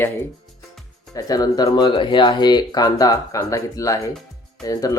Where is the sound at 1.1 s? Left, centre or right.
Centre.